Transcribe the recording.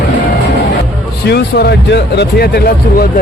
शिवस्वराज्य रथयात्रेला सुरुवात झाली.